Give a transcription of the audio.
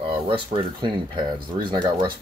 Respirator cleaning pads. The reason I got